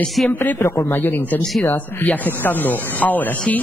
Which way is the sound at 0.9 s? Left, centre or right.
Left.